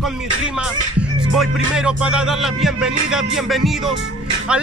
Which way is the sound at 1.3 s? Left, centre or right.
Centre.